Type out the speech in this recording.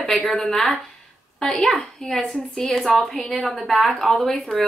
Bigger than that. But yeah, you guys can see it's all painted on the back all the way through.